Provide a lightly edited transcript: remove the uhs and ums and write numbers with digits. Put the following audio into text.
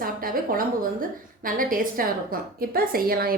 சாப்பிட்டாவே குழம்பு வந்து நல்லா டேஸ்ட்டாக இருக்கும். இப்போ செய்யலாம்.